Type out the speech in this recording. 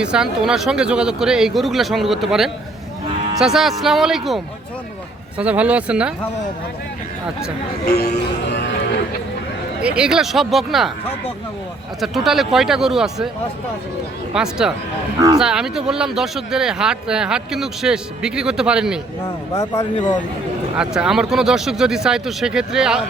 চান তো ওনার সঙ্গে যোগাযোগ করে এই গরুগুলো সংগ্রহ করতে পারেন। চাচা আসসালামু আলাইকুম। চাচা ভালো আছেন না? আচ্ছা, এগুলা সব বকনা? আচ্ছা, টোটালে কয়টা গরু আছে? পাঁচটা। আচ্ছা, আমি তো বললাম দর্শকদের এই হাট কিন্তু শেষ, বিক্রি করতে পারেননি। আচ্ছা, আমার কোনো দর্শক যদি চায় তো সেক্ষেত্রে?